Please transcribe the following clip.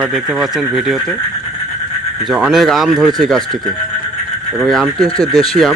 দেখতে পাচ্ছেন ভিডিওতে যে অনেক আম ধরেছে এই গাছটিতে, এবং এই আমটি হচ্ছে দেশি আম।